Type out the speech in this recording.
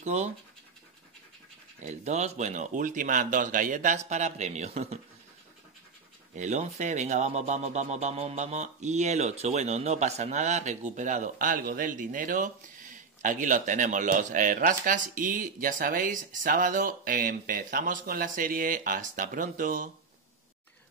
El 2, bueno, últimas dos galletas para premio. El 11, venga, vamos, vamos, vamos, vamos, vamos. Y el 8, bueno, no pasa nada, recuperado algo del dinero. Aquí los tenemos, los rascas y ya sabéis, sábado empezamos con la serie. Hasta pronto.